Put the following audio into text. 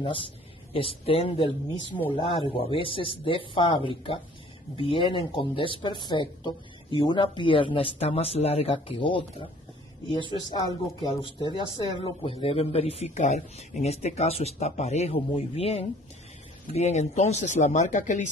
Estén del mismo largo. A veces de fábrica vienen con desperfecto y una pierna está más larga que otra. Y eso es algo que al ustedes hacerlo, pues deben verificar. En este caso está parejo muy bien. Bien, entonces la marca que le